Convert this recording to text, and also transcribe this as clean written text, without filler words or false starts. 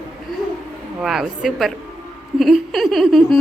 Wow, super.